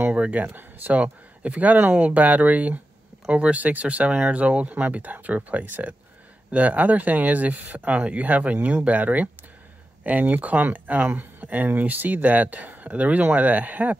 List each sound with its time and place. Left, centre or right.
0.1 s speech: right